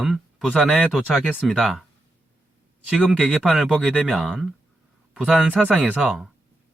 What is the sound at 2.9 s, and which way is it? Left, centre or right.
Speech, centre.